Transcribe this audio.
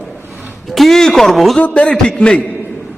কি করবো, হুজুরদেরই ঠিক নেই।